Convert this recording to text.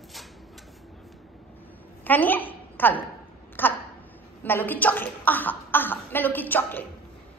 खानी है? खा लो, खा लो। मेलो की चॉकलेट, आहा आहा, मेलो की चॉकलेट।